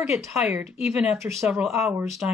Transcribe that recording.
Get tired even after several hours.